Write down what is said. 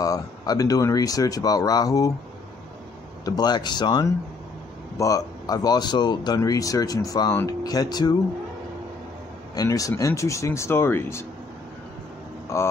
I've been doing research about Rahu, the Black Sun, but I've also done research and found Ketu, and there's some interesting stories.